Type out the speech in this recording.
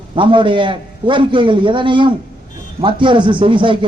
நம்மளுடைய கோரிக்கைகள் எதனையும் மத்திய அரசு செவிசாய்க்க.